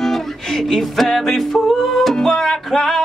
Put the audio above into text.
If every fool were a crowd.